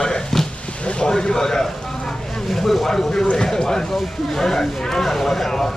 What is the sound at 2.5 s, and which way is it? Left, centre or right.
Speech, centre.